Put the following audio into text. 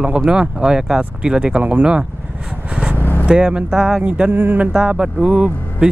Long kumno. Oh ya ka scooty la de kalong kumno. Te menta ngidan menta bat u.